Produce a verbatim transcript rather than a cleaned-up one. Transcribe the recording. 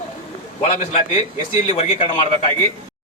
ಒಳ ಮೀಸಲಾತಿ S C ಇಲ್ಲಿ ವರ್ಗೀಕರಣ ಮಾಡಬೇಕಾಗಿ.